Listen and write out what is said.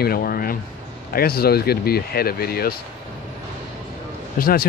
Even know where I am. I guess it's always good to be ahead of videos. There's not too